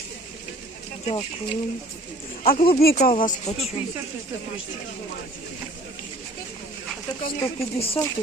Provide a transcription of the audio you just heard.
Дякую. А клубника у вас почем? 150 і